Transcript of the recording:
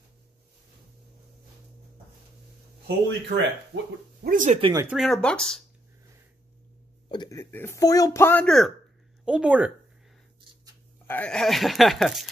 Holy crap. What is that thing, like 300 bucks? Foil Ponder! Old border.